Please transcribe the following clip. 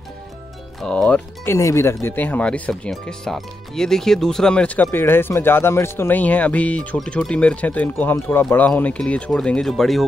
और इन्हें भी रख देते हैं हमारी सब्जियों के साथ। ये देखिए दूसरा मिर्च का पेड़ है, इसमें ज़्यादा मिर्च तो नहीं है, अभी छोटी छोटी मिर्च है, तो इनको हम थोड़ा बड़ा होने के लिए छोड़ देंगे। जो बड़ी हो।